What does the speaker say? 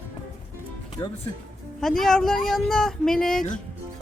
Gel birisi. Hadi yavruların yanına Melek. Gel.